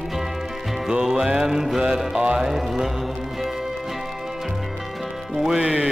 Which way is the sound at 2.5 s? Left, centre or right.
Centre.